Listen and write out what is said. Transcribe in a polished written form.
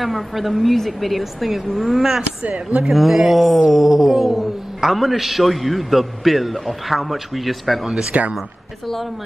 Camera for the music video. This thing is massive. Look at this. Whoa. Boom. I'm going to show you the bill of how much we just spent on this camera. It's a lot of money.